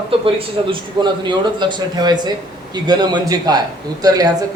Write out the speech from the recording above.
फक्त परीक्षेच्या दृष्टिकोनातून एवढंच लक्षात ठेवायचंय की गण म्हणजे काय. उत्तर लिहायचं.